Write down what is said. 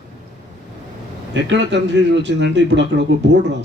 ఎక్కడ కన్ఫ్యూజన్ వచ్చిందంటే ఇప్పుడు అక్కడ ఒక బోర్డు.